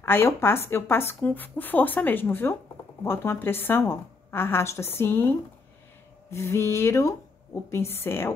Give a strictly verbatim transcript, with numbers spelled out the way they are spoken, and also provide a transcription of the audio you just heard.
Aí, eu passo, eu passo com, com força mesmo, viu? Boto uma pressão, ó, arrasto assim, viro o pincel.